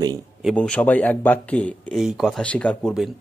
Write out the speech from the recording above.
নেই এবং সবাই এক বাক্যে এই কথা স্বীকার করবেন।